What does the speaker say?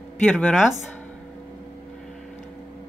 Первый раз.